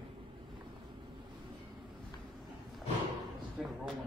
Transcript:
Let's take a roll.